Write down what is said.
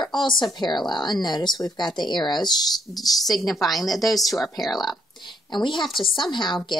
They're also parallel, and notice we've got the arrows signifying that those two are parallel. And we have to somehow get